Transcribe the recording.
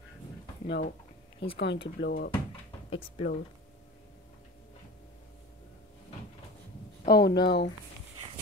No, he's going to blow up. Explode. Oh no.